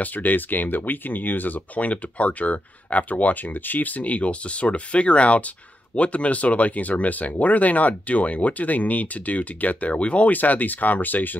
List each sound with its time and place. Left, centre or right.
0.0 s speech: left
10.3 s speech: left